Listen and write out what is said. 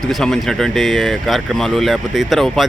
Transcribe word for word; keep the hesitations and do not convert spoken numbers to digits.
సంబంధించినటువంటి కార్యక్రమాలు, లేకపోతే ఇతర ఉపాధి.